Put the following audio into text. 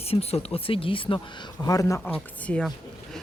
700. Оце дійсно гарна акція.